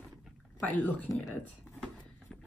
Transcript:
By looking at it.